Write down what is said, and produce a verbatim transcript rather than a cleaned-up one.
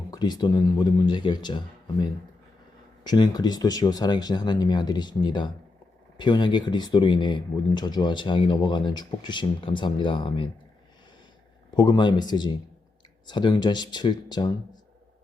그리스도는 모든 문제 해결자. 아멘. 주는 그리스도시요 살아계신 하나님의 아들이십니다. 피언약의 그리스도로 인해 모든 저주와 재앙이 넘어가는 축복 주심 감사합니다. 아멘. 복음화의 메시지. 사도행전 십칠 장.